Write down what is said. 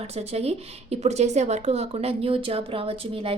Cards వచ్చాయి. ఇప్పుడు చేసే వర్క్ కాకుండా న్యూ జాబ్ రావచ్చు మీ లైఫ్.